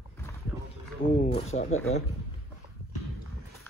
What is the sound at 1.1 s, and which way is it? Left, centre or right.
Speech, left.